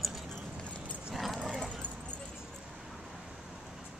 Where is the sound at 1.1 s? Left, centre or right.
Centre.